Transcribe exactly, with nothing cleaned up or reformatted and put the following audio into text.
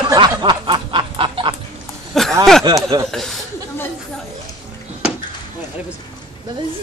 Ouais, allez, vas-y. Bah vas-y.